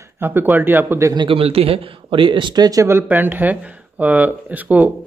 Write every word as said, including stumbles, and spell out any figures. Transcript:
यहाँ पे क्वालिटी आपको देखने को मिलती है। और ये स्ट्रेचेबल पैंट है, इसको।